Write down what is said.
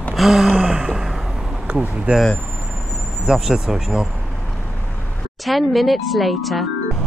Kurde, zawsze coś, no. 10 minutes later.